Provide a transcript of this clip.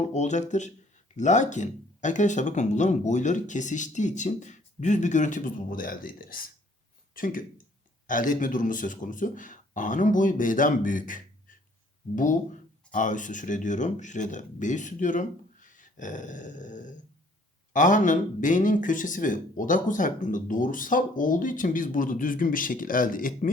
Olacaktır. Lakin arkadaşlar bakın, bunların boyları kesiştiği için düz bir görüntü biz burada elde ederiz. Çünkü elde etme durumu söz konusu. A'nın boyu B'den büyük. Bu A üssü şuraya diyorum. Şuraya da B üssü diyorum. A'nın B'nin köşesi ve odak uzaklığında doğrusal olduğu için biz burada düzgün bir şekil elde etmiş.